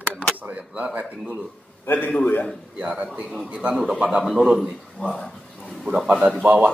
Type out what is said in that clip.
Grandmaster ya, rating dulu. Rating dulu ya. Ya, rating kita nih udah pada menurun nih. Udah pada di bawah.